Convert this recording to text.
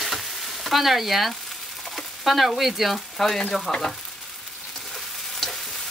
放点盐，放点味精，调匀就好了。